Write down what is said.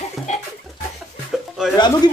We are looking.